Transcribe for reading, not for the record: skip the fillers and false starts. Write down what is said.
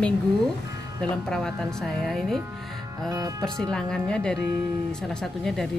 Minggu dalam perawatan saya ini persilangannya dari salah satunya dari